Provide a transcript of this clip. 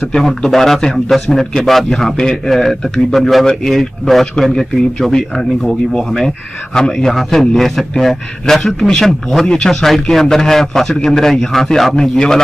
सकते हैं। और दोबारा से हम 10 मिनट के बाद यहाँ पे तकरीबन जो है वो एक डॉज कॉइन के करीब जो भी अर्निंग होगी वो हम यहाँ से ले सकते हैं। रेफरल कमीशन बहुत ही अच्छा साइट के अंदर है, फासेट के अंदर है। यहाँ से आपने ये वाला।